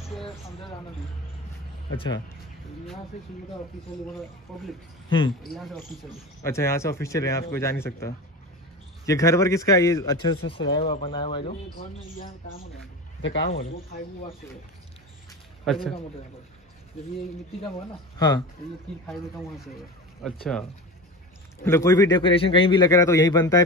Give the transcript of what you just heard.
अंदर आना नहीं। अच्छा। यहाँ से शुरू होता है ऑफिशियली, मतलब पब्लिक। यहाँ से ऑफिशियली। अच्छा, यहाँ से ऑफिशियल है, यहाँ पे कोई जा नहीं सकता। ये घर वर किसका है? ये अच्छा से सजाया हुआ बनाया हुआ है जो? ये घर में यहाँ काम हो रहा है। अच्छा, काम हो रहा है। वो फाइव वार से है। अच्छा। काम होता है यहाँ पर। जैसे ये मिट्टी का हुआ ना, हाँ। तो ये फिर फाइबर का वहाँ से होगा। अच्छा, मतलब कोई भी डेकोरेशन कहीं भी लग रहा है तो यही बनता है।